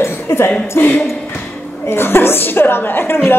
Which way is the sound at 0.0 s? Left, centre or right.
Left.